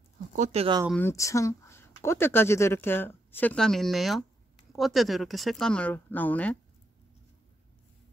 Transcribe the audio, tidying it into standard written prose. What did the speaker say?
꽃대가 엄청, 꽃대까지도 이렇게 색감이 있네요. 꽃대도 이렇게 색감을 나오네.